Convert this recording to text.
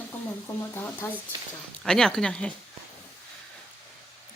잠깐만, 잠깐만, 다시 찍자. 아니야, 그냥 해.